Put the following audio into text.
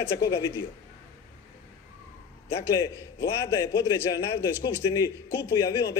Kad sam koga vidio? Dakle, vlada je podređena Narodnoj skupštini, kupuje avion.